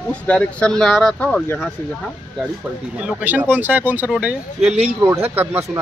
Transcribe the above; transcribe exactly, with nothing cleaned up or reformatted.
उस डायरेक्शन में आ रहा था और यहाँ से यहाँ गाड़ी पलटी मारा। लोकेशन कौन सा है, कौन सा रोड है ये? ये लिंक रोड है, कदमा सुना।